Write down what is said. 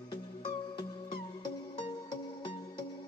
(no speech)